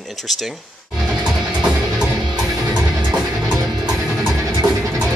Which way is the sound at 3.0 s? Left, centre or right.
Centre.